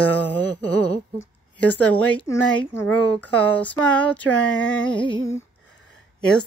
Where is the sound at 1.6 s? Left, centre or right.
Centre.